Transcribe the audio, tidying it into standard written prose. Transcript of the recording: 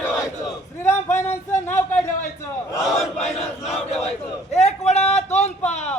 श्रीराम फायनान्सचं नाव काय ठेवायचं? एक वडा दोन पाव.